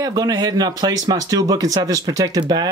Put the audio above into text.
I've gone ahead and I placed my Steelbook inside this protective bag.